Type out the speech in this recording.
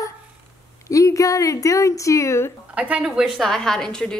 You got it, don't you? I kind of wish that I had introduced